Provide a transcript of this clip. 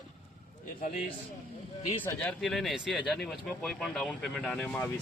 એ ખાલી 30,000થી લઈને 80,000ની વચમાં કોઈ પણ ડાઉન પેમેન્ટ આનેમાં આવી.